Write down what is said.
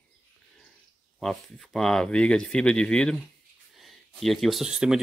Com a viga de fibra de vidro. E aqui o seu sistema de